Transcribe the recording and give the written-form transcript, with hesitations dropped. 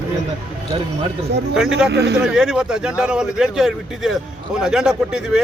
ಜಾರಿಗೆ ಮಾಡ್ತಾರೆ. ಖಂಡಿತ ಖಂಡಿತ. ನಾವು ಏನು ಇವತ್ತು ಅಜೆಂಡಾನ ಒಂದು ಬೇಡಿಕೆ ಇಟ್ಟಿದ್ದೀವಿ, ಒಂದು ಅಜೆಂಡಾ ಕೊಟ್ಟಿದ್ದೀವಿ.